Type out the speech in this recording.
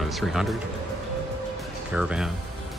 300, Caravan.